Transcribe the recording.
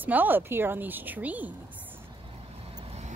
Smell up here on these trees.